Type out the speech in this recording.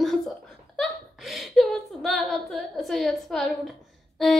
Alltså, jag var så nära att säga ett svärord.